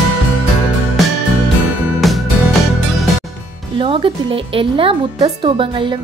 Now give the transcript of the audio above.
ലോകത്തിലെ എല്ലാ ബുദ്ധസ്തൂപങ്ങളിലും